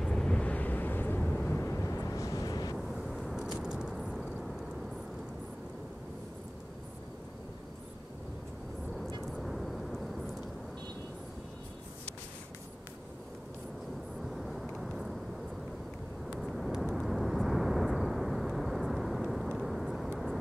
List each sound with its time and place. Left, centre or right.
0.0 s vehicle: centre
1.6 s vehicle: left
2.8 s vehicle: centre
3.5 s a sound: centre
3.9 s a sound: centre
9.2 s vehicle: centre
14.2 s vehicle: centre
16.3 s vehicle: centre